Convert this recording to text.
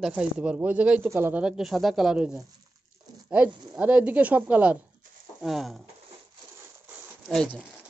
দেখা দিতে পারবো। ওই জায়গায় তো কালার, আর একটা সাদা কালার হয়ে যায়। এই আরে এদিকে সব কালার। হ্যাঁ, এই যে।